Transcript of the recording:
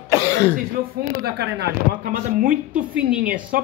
Pra vocês verem o fundo da carenagem, é uma camada muito fininha, é só